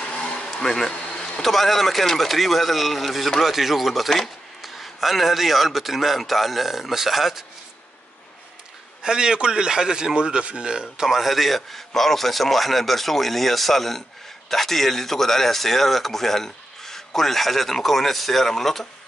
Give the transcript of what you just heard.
من هنا. وطبعا هذا مكان ال batterie، وهذا ال fusible ات اللي يجوا فوق ال batterie. عندنا هذه علبة الماء نتاع المساحات. هذه كل الحاجات اللي موجودة في، طبعا هذه معروفة نسموها إحنا ال berceau، اللي هي الصالة التحتية اللي تقعد عليها السيارة ويركبوا فيها كل الحاجات المكونات السيارة من اللوطة.